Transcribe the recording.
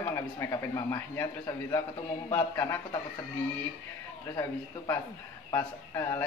Emang habis make upin mamahnya, terus habis itu aku tuh ngumpet karena aku takut sedih. Terus habis itu pas.